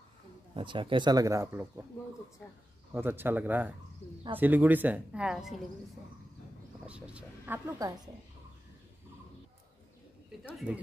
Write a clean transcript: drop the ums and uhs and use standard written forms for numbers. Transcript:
अच्छा, कैसा लग रहा है आप लोग को? बहुत अच्छा। बहुत अच्छा लग रहा है। सिलीगुड़ी से हैं? हाँ, सिलीगुड़ी से। अच्छा। आप लोग कहाँ से? देखिए।